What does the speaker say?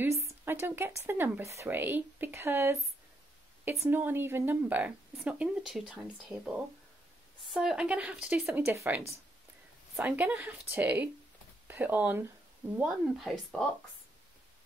I don't get to the number 3 because it's not an even number. It's not in the 2 times table. So I'm going to have to do something different. So I'm going to have to put on one post box.